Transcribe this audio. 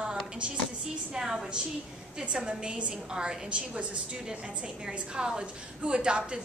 And she's deceased now, but she did some amazing art, and she was a student at St. Mary's College who adopted